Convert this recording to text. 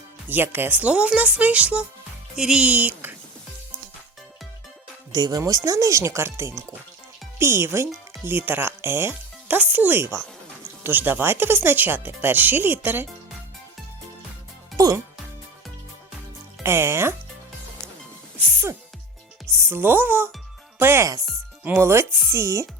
Яке слово в нас вийшло? Рік. Дивимось на нижню картинку. Півень, літера Е та слива. Тож давайте визначати перші літери. П, Е, С. Слово пес. Молодці.